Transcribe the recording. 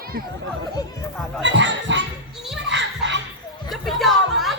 มันทำฉันอีนี้มันทำฉัน จะไปยอมนะ